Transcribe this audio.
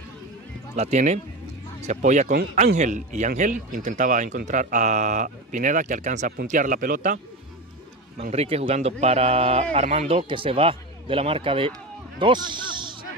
La tiene, se apoya con Ángel y Ángel intentaba encontrar a Pineda, que alcanza a puntear la pelota. Manrique jugando para Armando, que se va de la marca de 2.